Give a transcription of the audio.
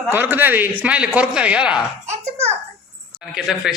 కొరుకుతుంది smile, కొరుకుతుంది కదా. దానికైతే fresh.